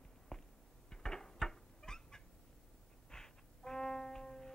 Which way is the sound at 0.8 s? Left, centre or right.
Centre.